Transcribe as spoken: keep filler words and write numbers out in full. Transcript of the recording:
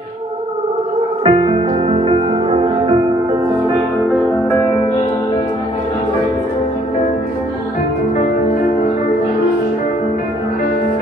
(no speech)